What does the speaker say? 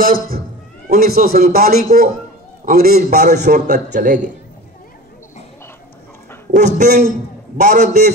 अगस्त 1947 को अंग्रेज भारत छोड़कर चले गए। उस दिन भारत देश।